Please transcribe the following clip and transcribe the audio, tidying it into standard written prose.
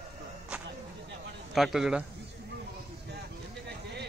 Tractor చూడ.